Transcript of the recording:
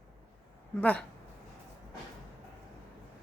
বাহ।